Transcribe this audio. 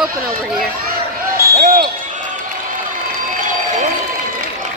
Open over here. Help!